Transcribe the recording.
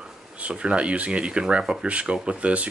So if you're not using it, you can wrap up your scope with this. You